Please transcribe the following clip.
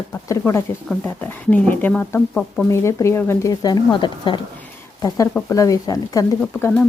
పచ్చడి కూడా చేసుకుంటారట. నేనైతే మాత్రం పప్పు మీదే ప్రయోగం చేశాను మొదటిసారి. పెసరపప్పులో వేశాను. కందిపప్పు కన్నా.